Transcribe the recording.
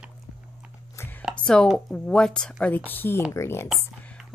So what are the key ingredients?